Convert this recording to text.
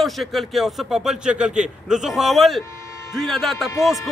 شکل کې او څه په بل شکل کې. نو زه خو اول دوی نه دا تپوس.